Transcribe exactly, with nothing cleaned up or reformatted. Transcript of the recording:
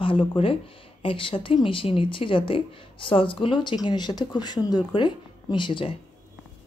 ভালো করে একসাথে মিশিয়ে নিচ্ছি, যাতে সসগুলো চিকেনের সাথে খুব সুন্দর করে মিশে যায়।